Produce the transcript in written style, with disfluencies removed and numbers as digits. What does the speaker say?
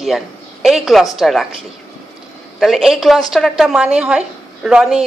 এই ক্লজটা রাখলি, তাহলে এই ক্লজটার একটা মানে হয়। রনি।